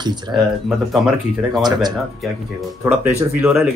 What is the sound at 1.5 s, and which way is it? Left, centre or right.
Speech, centre.